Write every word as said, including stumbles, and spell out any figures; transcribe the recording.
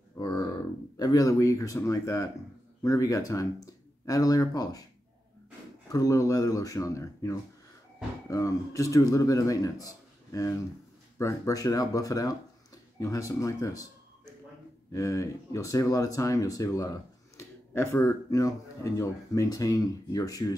or every other week or something like that, whenever you got time, add a layer of polish. Put a little leather lotion on there, you know. Um, just do a little bit of maintenance and brush, brush it out, buff it out. You'll have something like this. Uh, you'll save a lot of time, you'll save a lot of effort, you know, and you'll maintain your shoes.